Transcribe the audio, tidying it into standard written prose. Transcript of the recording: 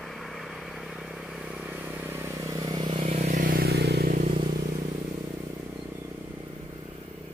(no speech)